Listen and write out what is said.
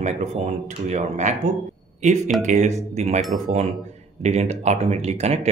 Microphone to your MacBook. If in case the microphone didn't automatically connect.